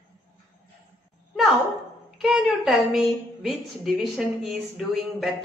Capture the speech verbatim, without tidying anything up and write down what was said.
Now, can you tell me which division is doing better?